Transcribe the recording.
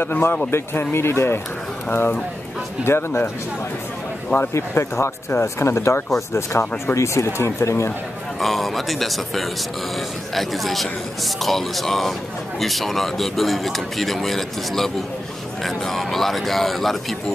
Devyn Marble, Big Ten Media Day. Devyn, a lot of people pick the Hawks as kind of the dark horse of this conference. Where do you see the team fitting in? I think that's a fair accusation to call us. We've shown the ability to compete and win at this level, and a lot of guys, a lot of people.